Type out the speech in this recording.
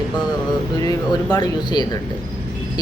ഇപ്പോൾ ഒരുപാട് യൂസ് ചെയ്യുന്നുണ്ട്.